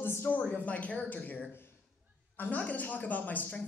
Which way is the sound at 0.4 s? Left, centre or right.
Left.